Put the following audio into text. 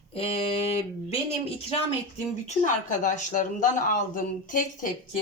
Benim ikram ettiğim bütün arkadaşlarımdan aldığım tek tepki.